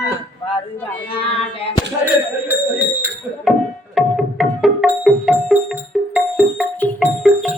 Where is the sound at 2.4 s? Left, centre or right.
Centre.